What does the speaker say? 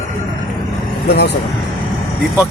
आपलं नाव सांगा. दीपक.